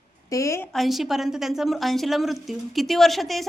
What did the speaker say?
ते 80पर्यंत त्यांचा 80ला मृत्यू. किती वर्ष ते?